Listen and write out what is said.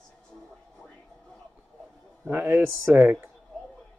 That is sick.